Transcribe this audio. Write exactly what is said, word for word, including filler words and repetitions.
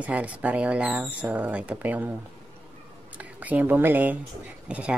Halos pareho lang. So, ito po yung gusto nyo bumili. Isa.